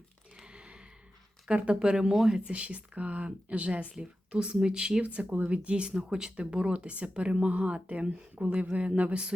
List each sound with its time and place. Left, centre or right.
0.4 s gasp: right
1.5 s speech: right
1.8 s speech: right
4.3 s speech: right
5.0 s speech: right